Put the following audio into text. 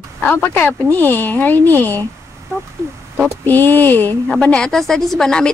Abang pakai apa ni hari ni? Topi. Topi. Abang naik atas tadi sebab nak ambil.